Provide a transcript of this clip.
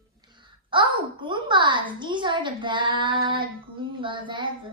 Oh, Goombas. These are the bad Goombas ever.